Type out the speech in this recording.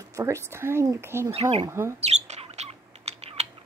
First time you came home, huh?